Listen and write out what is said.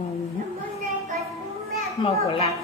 Màu của lạc.